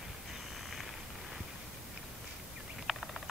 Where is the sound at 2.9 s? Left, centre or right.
Centre.